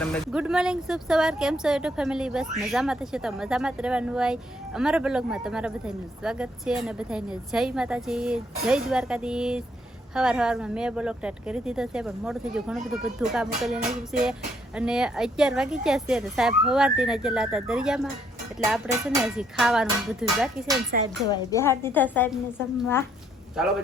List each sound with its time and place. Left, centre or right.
0.0 s speech: centre
20.9 s speech: right
21.5 s a woman's voice: centre
23.6 s speech: centre